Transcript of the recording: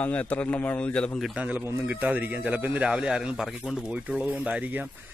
മാങ്ങ എത്ര എണ്ണം വേണമെങ്കിലും ചിലപ്പം കിട്ടാൻ, ചിലപ്പോൾ ഒന്നും കിട്ടാതിരിക്കാം. ചിലപ്പോൾ ഇന്ന് രാവിലെ ആരെങ്കിലും പറക്കിക്കൊണ്ട് പോയിട്ടുള്ളത് കൊണ്ടായിരിക്കാം.